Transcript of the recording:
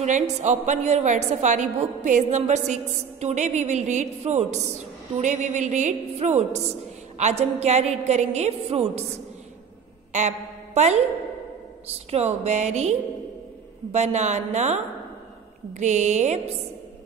Students, open your Word Safari book, page number 6. Today we will read fruits. Today we will read fruits. आज हम क्या read करेंगे? Fruits. Apple, strawberry, banana, grapes,